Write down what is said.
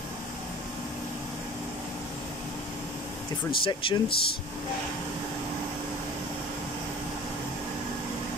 Different sections.